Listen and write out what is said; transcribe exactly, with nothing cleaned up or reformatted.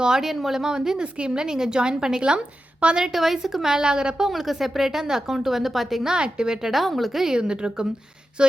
Guardian மூலமாக வந்து இந்த ஸ்கீமில் நீங்கள் ஜாயின் பண்ணிக்கலாம். பதினெட்டு வயசுக்கு மேலே ஆகிறப்ப உங்களுக்கு செப்பரேட்டாக அந்த அக்கௌண்ட் வந்து பார்த்தீங்கன்னா ஆக்டிவேட்டடாக உங்களுக்கு இருந்துகிட்ருக்கும். ஸோ.